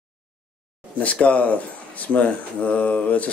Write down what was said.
Dneska jsme velice